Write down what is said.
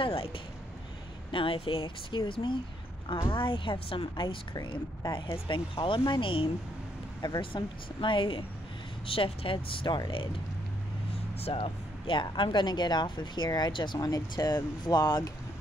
I like. Now, if you excuse me, I have some ice cream that has been calling my name ever since my shift had started. So, yeah, I'm going to get off of here. I just wanted to vlog.